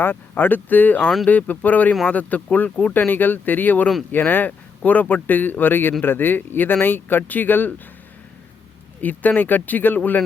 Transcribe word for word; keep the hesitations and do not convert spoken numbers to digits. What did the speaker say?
அடுத்த ஆண்டு பிப்ரவரி மாதத்துக்குள் கூட்டணிகள் தெரியவரும் என கூறப்பட்டு வருகின்றது. இதனை கட்சிகள் இத்தனை கட்சிகள் உள்ள.